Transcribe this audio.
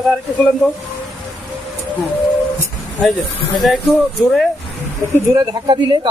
আর একটু খুলেন তো। হ্যাঁ, এই যে এটা একটু জোরে ধাক্কা দিলে।